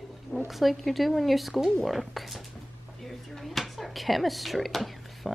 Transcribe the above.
Looks like you're doing your schoolwork. Here's your answer. Chemistry.